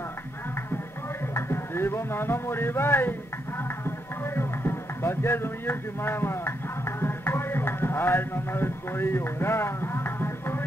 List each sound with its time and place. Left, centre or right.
1.3 s music: left